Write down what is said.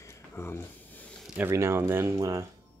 Every now and then when I